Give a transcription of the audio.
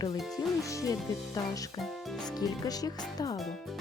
Прилетіли ще дві пташки. Скільки ж їх стало?